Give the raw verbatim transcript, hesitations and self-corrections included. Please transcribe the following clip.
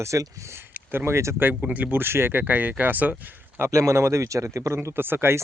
असेल तर मग याच्यात काही कोणती बुरशी आहे का, काय आहे का, असं आपल्या मनामध्ये विचार येते. परंतु तसं काहीच.